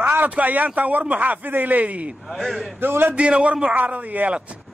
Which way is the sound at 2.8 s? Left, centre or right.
Right.